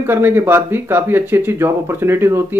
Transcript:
करने के बाद भी काफ़ी अच्छी अच्छी जॉब अपॉर्चुनिटीज होती।